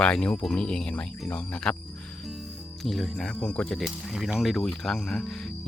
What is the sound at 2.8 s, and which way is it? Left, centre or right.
Speech, centre.